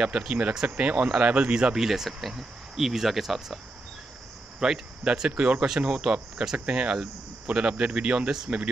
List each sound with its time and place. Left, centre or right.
0.3 s speech: centre
4.6 s speech: centre